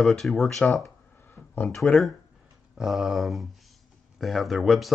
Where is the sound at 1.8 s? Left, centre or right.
Centre.